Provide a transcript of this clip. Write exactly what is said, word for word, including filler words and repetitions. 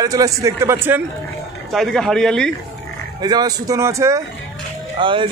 চলে এসেছি, দেখতে পাচ্ছেন চারিদিকে হারিয়ালি। এই যে আমাদের সুতনু আছে, আর।